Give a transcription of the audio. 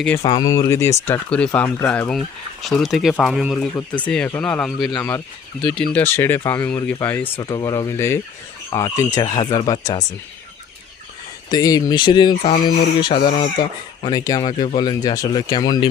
থেকে ফার্মি মুরগি দিয়ে স্টার্ট করি ফার্মটা এবং শুরু থেকে ফার্মি মুরগি করতেছি। এখনও আলহামদুলিল্লাহ আমার 2-3টা শেডে ফার্মি মুরগি পাই, ছোটো বড় মিলে 3-4 হাজার বাচ্চা আছে। তো এই মিশরীয় ফাওমি মুরগি সাধারণত অনেকে আমাকে বলেন যে আসলে কেমন ডিম।